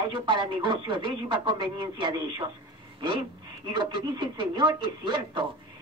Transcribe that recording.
Ellos, para negocios de ellos y para conveniencia de ellos. ¿Eh? Y lo que dice el Señor es cierto.